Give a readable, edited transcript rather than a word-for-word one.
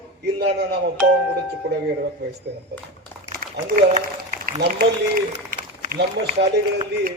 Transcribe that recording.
ಇಲ್ಲ, ನಾನು ನಮ್ಮ ಅಪ್ಪ ಅವನ ಕೂಡ ಚಿಕ್ಕೋಡಿಯಾಗ ಇರ್ಬೇಕು ಬಯಸ್ತೇನೆ ಅಂತ. ಅಂದ್ರೆ ನಮ್ಮಲ್ಲಿ ನಮ್ಮ ಶಾಲೆಗಳಲ್ಲಿ.